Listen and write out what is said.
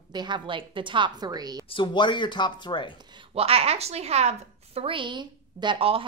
They have like the top three. So what are your top three? Well, I actually have three that all